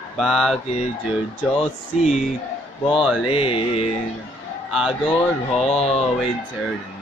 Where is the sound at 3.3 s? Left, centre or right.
Left.